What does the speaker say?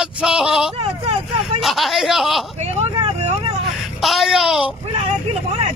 操！这，哎呦！忒好看，忒好看了啊！哎呦！回来了，对了，跑来。